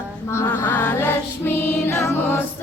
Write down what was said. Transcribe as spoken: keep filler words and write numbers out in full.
Mahalakshmi.